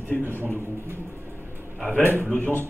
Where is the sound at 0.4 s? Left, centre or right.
Right.